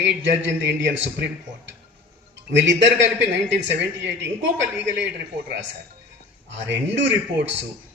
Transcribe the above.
Judge in the Indian Supreme Court. వీళ్ళిద్దరు కలిపి 1978 ఇంకొక legal aid report రాశారు. ఆ రెండు రిపోర్ట్స్.